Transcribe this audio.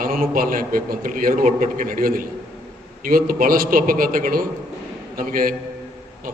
ಕಾನೂನು ಪಾಲನೆ ಆಗಬೇಕು ಅಂತೇಳಿ ಎರಡು ಒಟ್ಟೊಟ್ಟಿಗೆ ನಡೆಯೋದಿಲ್ಲ. ಇವತ್ತು ಭಾಳಷ್ಟು ಅಪಘಾತಗಳು ನಮಗೆ.